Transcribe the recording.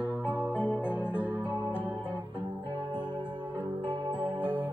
(no speech)